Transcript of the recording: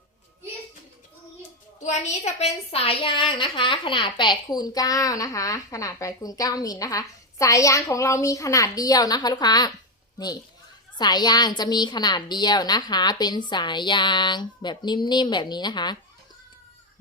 ตัวนี้จะเป็นสายยางนะคะ ขนาด8คูณ9นะคะ ขนาด8คูณ9มิลนะคะ สายยางของเรามีขนาดเดียวนะคะ ลูกค้านี่ สายยางจะมีขนาดเดียวนะคะ เป็นสายยางแบบนิ่มๆแบบนี้นะคะ